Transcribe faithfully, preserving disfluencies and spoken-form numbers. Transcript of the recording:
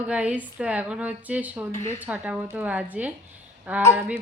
Guys, তো এখন হচ্ছে সন্ধ্যে ছটা মতো বাজে, আর আমি।